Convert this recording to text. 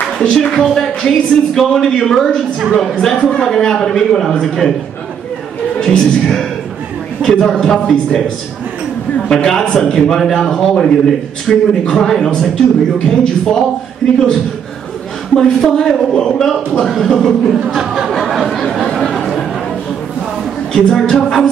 They should have called that Jason's Going to the Emergency Room, because that's what fucking happened to me when I was a kid. Jesus. Kids aren't tough these days. My godson came running down the hallway the other day, screaming and crying. I was like, dude, are you okay? Did you fall? And he goes, my file won't upload. Kids aren't tough. I was